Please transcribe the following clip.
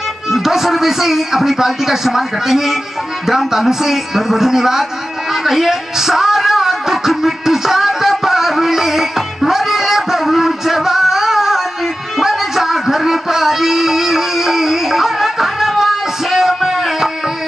200 रुपए से ही अपनी पार्टी का सम्मान करते हैं ग्राम तालू से, बहुत बहुत धन्यवाद। कहिए। सारा दुख मिट जागा बावले, वर ले बहू जवान, बन जा घर बारी। अरे घरवासे में।